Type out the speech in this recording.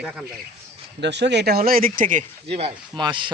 দেখান ভাই। দর্শক, এটা হলো এদিক থেকে। জি ভাই।